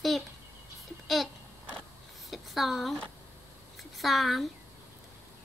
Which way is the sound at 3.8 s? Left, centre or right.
Centre.